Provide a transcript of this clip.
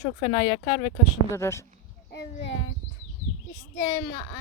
Çok fena yakar ve kaşındırır. Evet. Dişlerimi.